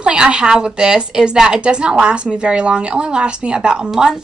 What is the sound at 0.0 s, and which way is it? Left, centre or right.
A woman's voice, right.